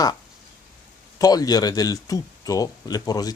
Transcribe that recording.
togliere del tutto le porosità.